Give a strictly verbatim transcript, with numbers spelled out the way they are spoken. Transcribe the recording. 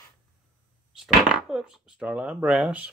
Star, oops, Starline Brass.